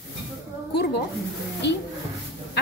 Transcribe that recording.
Curvo y